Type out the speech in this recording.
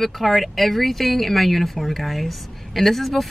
Card, everything in my uniform, guys. And this is before.